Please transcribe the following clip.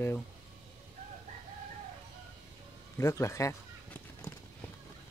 Rất là khác.